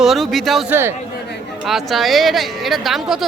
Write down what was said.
গরু বিতাউছে। আচ্ছা, এটার দাম কত?